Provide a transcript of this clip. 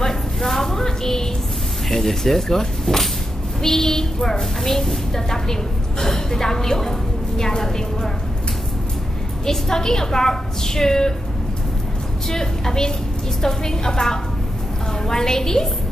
Word drama is Yes, go on. We were. I mean the W. The W. Yeah, W word. It's talking about two. I mean, it's talking about one lady.